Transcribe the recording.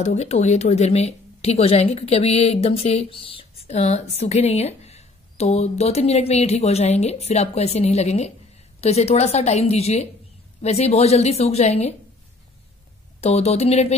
दोगे तो ये थोड़ी देर में ठीक हो जाएंगे, क्योंकि अभी ये एकदम से सूखे नहीं है। तो 2-3 मिनट में ये ठीक हो जाएंगे, फिर आपको ऐसे नहीं लगेंगे। तो इसे थोड़ा सा टाइम दीजिए, वैसे ही बहुत जल्दी सूख जाएंगे। तो 2-3 मिनट में।